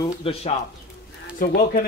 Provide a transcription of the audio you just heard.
The shop. So welcome.